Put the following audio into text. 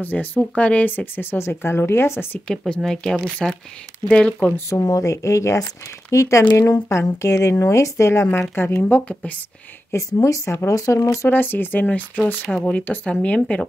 De azúcares, excesos de calorías, así que pues no hay que abusar del consumo de ellas. Y también un panqué de nuez de la marca Bimbo, que pues es muy sabroso, hermosuras, y es de nuestros favoritos también, pero